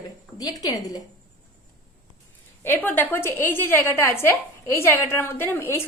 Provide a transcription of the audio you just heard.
দিয়ে টেনে দিলে। এরপর দেখো যে এই যে জায়গাটা আছে, এই জায়গাটার মধ্যে এই।